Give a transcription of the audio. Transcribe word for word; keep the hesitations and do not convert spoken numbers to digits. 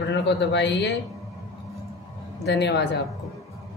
Button को दबाइए। धन्यवाद आपको।